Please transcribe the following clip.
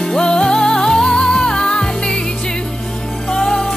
Oh, I need you. Oh.